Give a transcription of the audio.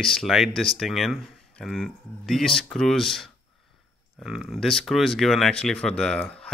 Slide this thing in, and these screws, and this screw is given actually for the